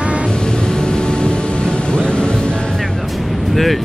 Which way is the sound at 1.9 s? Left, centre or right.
Left.